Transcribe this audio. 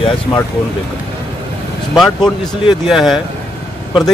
Smartphone देकर। Smartphone इसलिए दिया है, प्रदेश।